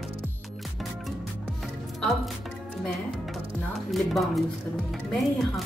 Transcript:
अब मैं अपना lip balm use करूँगी। मैं यहाँ।